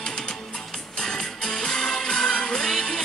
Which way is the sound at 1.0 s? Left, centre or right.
Left.